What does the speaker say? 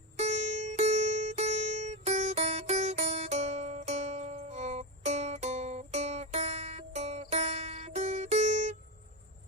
(no speech)